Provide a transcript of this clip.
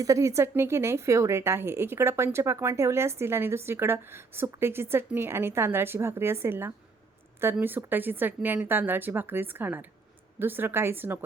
तर ही चटणी की नाही फेवरेट आहे. एकीकडं पंचपक्वान्न ठेवले असतील आणि दुसरीकडं सुकटेची चटणी आणि तांदळाची भाकरी असेल ना, तर मी सुकटाची चटणी आणि तांदळाची भाकरीच खाणार, दुसरं काहीच नको.